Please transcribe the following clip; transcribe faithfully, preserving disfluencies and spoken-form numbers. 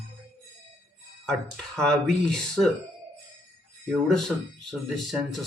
अठ्ठावीस एवढं स सदस्यांचं.